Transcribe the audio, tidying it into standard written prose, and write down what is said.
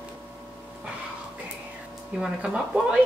Okay. You want to come up, Wally?